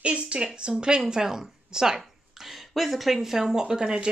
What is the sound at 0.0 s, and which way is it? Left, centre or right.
Speech, right.